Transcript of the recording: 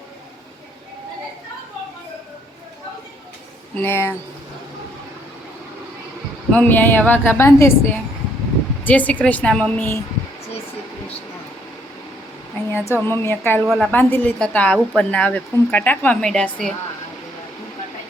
ને મમ્મી અહીંયા વાઘા બાંધે છે. જય શ્રી કૃષ્ણ મમ્મી. જય શ્રી કૃષ્ણ. અહીંયા જો મમ્મીએ કાલ ઓલા બાંધી લીધા હતા, આ ઉપરના હવે ફૂમકા ટાંકવા માંડ્યા છે.